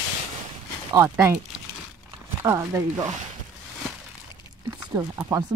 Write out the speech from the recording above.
Oh, dang it. Oh, there you go. It's still, I found some.